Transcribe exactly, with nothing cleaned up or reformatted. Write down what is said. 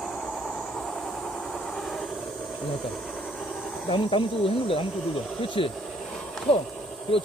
올라왔다. 남은, 남은 쪽으로 횡 굴려, 남은 쪽으로 돌려. 그렇지. 쳐. 그렇지.